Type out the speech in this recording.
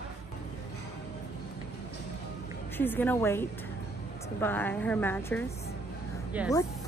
She's gonna wait to buy her mattress. Yes. What?